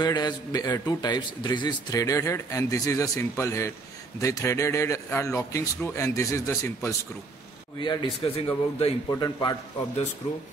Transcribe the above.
Head has two types. This is threaded head and this is a simple head. The threaded head are locking screw and this is the simple screw. We are discussing about the important part of the screw.